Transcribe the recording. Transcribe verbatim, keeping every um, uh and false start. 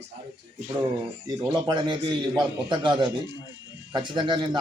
ఇప్పుడు ఈ రోళ్లపాడు అనేది ఇవాళ కొత్త కాదు. అది ఖచ్చితంగా నేను.